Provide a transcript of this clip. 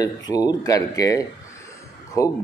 चूर करके खूब।